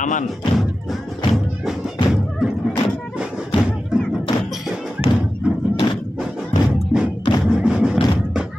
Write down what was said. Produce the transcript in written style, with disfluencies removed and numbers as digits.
Aman.